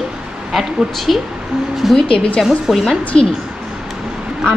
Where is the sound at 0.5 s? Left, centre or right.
Centre.